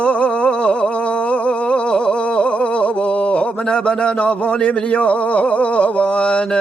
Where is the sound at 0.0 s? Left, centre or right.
Left.